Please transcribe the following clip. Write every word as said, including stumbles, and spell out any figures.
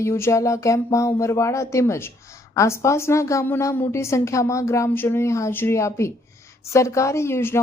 યોજાયેલા કેમ્પમાં ઉમરવાડા તેમજ આસપાસના ગામોના મોટી સંખ્યામાં ગ્રામજનોએ હાજરી આપી સરકારી યોજનાઓ.